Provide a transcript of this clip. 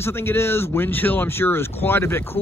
I think it is. Wind chill, I'm sure, is quite a bit cooler.